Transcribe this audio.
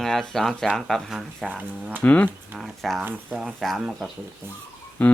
23กับ53เนาะ หืม 53 23มันก็คือ